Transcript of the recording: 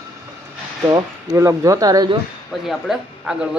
તો વ્લોગ જોતા રહેજો, પછી આપણે આગળ.